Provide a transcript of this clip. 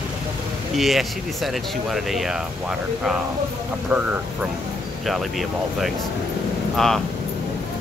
Yeah, she decided she wanted a burger from Jollibee of all things.